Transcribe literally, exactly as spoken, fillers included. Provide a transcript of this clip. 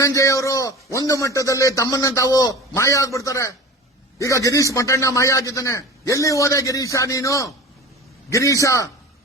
ಧನಂಜಯ ಅವರು ಒಂದು ಮಟ್ಟದಲ್ಲಿ ತಮ್ಮನ್ನ ತಾವು ಮಾಯ ಆಗ್ಬಿಡ್ತಾರೆ. ಈಗ ಗಿರೀಶ್ ಮಟ್ಟಣ್ಣವರ್ ಮಾಯ ಆಗಿದ್ದಾನೆ. ಎಲ್ಲಿ ಹೋದೆ ಗಿರೀಶ ನೀನು? ಗಿರೀಶ.